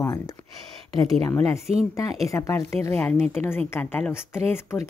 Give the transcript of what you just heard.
Fondo. Retiramos la cinta, esa parte realmente nos encanta a los tres porque